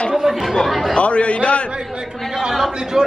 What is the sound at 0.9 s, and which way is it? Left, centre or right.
Speech, left.